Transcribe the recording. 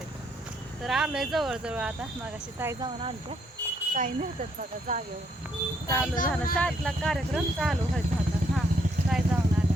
तर आलोय जवळजवळ आता. मगाशी ताई जाऊन आलत्या, ताई नेतात बघा जागेवर. चालू झालं 7ला कार्यक्रम चालू व्हायचा होता. हां, ताई जाऊन आल्या.